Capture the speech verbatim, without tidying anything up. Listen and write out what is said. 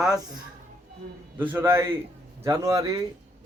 আজ দোসরাই জানুয়ারি।